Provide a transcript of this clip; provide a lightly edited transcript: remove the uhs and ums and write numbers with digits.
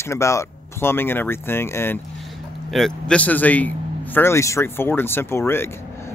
About plumbing and everything, and you know, this is a fairly straightforward and simple rig.